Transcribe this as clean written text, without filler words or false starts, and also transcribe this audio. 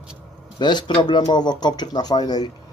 Bezproblemowo, kopczyk na fajnej.